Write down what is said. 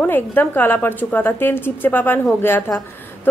एकदम काला पड़ चुका था, तेल चिपचिपापन हो गया था। तो।